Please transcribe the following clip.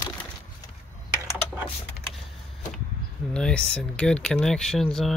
Nice and good connections on